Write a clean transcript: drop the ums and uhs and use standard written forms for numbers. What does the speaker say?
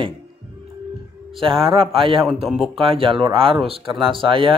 Saya harap ayah untuk membuka jalur arus karena saya